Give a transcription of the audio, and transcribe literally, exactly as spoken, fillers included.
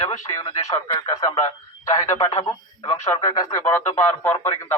যাবো, সেই অনুযায়ী সরকারের কাছে আমরা চাহিদা পাঠাবো এবং সরকারের কাছ থেকে বরাদ্দ পাওয়ার পরপরই কিন্তু।